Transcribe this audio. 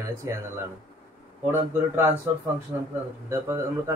ചെയ്യാന്നുള്ളതാണ്. അപ്പോൾ നമുക്കൊരു transfer function നമുക്ക് തന്നിട്ടുണ്ട്. അപ്പോൾ നമ്മൾ